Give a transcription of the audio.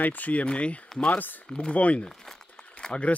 Najprzyjemniej. Mars, bóg wojny.